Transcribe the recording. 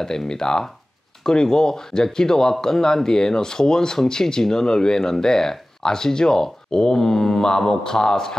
됩니다. 그리고 이제 기도가 끝난 뒤에는 소원 성취 진언을 외는데 아시죠? 옴 마모카.